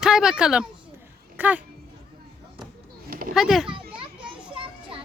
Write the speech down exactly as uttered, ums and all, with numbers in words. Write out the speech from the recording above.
Kay bakalım. Kay. Hadi.